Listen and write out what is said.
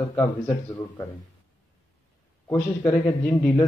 का विज़िट ज़रूर करें। कोशिश करें कि जिन डीलर।